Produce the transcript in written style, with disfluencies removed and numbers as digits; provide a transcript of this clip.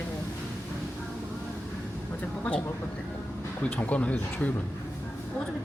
어차피 똑같이 먹을 건데. 그래 잠깐은 해야지 초일은. 어차피.